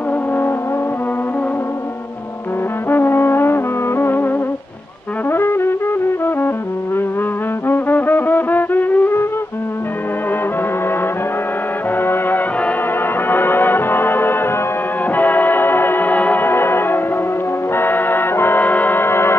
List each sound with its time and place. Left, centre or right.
2.9 s music: left
5.3 s music: left
7.6 s music: left
12.0 s brass instrument: left
13.3 s music: left